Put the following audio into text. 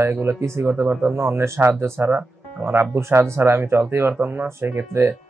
এগুলো কিছুই করতে পারতাম না অন্যের সাহায্য ছাড়া, আমার আব্বুর সাহায্য ছাড়া আমি চলতেই পারতাম না। সেক্ষেত্রে